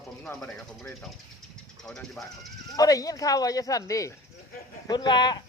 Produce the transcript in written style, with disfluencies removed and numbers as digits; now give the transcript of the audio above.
ผมนอนบ่ได้ครับ ผมก็เลยต้องเข้านอนอยู่บ้านครับ บ่ได้ยินข่าวว่าจังซั่นเด้ เพิ่นว่า